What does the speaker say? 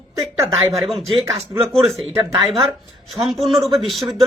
প্রত্যেকটা দায়ভার এবং যে কাজগুলো করেছে এটার দায়ভার সম্পূর্ণরূপে বিশ্ববিদ্যালয়।